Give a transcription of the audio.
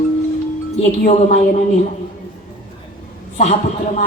एक योग मायेनं नेला, सहा पुत्र.